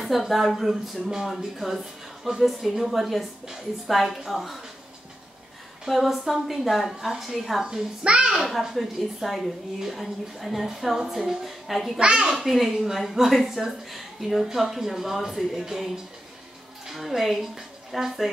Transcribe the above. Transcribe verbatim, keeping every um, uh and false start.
Myself that room to mourn, because obviously nobody is, is like, oh. But it was something that actually happened to you, that happened inside of you, and you and I felt it. Like you can even feel it in my voice, just, you know, talking about it again. Anyway, that's it.